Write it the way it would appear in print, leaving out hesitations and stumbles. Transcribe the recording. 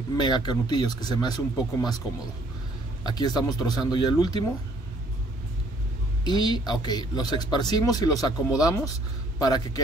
mega canutillos, que se me hace un poco más cómodo. Aquí estamos trozando ya el último. Y, ok, los esparcimos y los acomodamos para que